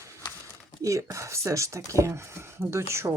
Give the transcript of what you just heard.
І все ж таки, до чого?